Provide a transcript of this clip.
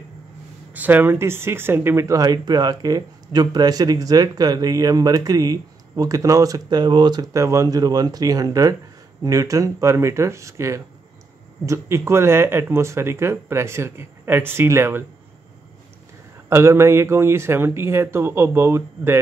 76 centimetre height पे आके जो प्रेशर एग्जर्ट कर रही है मरकरी, वो कितना हो सकता है? वो हो सकता है 101300 न्यूटन पर मीटर स्क्वायर, जो इक्वल है एटमॉस्फेरिक प्रेशर के एट सी लेवल। अगर मैं ये कहूँ ये 70 है तो अबाउट that.